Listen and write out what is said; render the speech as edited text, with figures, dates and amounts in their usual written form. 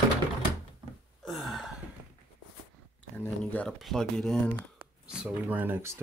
And then you got to plug it in. So we ran an extension.